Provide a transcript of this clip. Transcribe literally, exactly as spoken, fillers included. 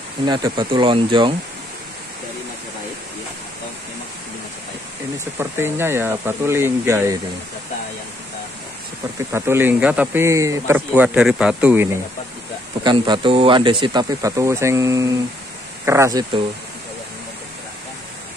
Ini ada batu lonjong. Dari Majapahit ya, atau memang sebelum Majapahit. Ini sepertinya ya batu lingga ini. Data yang kita Seperti batu lingga tapi terbuat dari batu ini. Bukan batu andesit tapi batu sing keras itu.